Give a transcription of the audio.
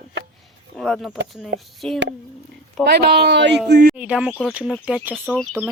Ладно, пацани, всім Bye-bye. Йдемо, коротше, ми в 5 часов, то ми.